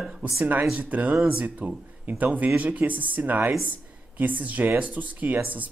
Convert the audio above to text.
Os sinais de trânsito. Então veja que esses sinais, que esses gestos, que essas